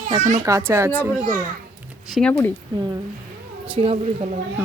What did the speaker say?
এখনো কাঁচা আছে। সিঙ্গাপুরি কলা। সিঙ্গাপুরি? সিঙ্গাপুরি কলা।